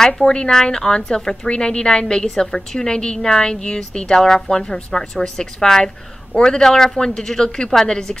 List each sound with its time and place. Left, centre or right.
0.0 s speech: centre
2.2 s a woman's voice: centre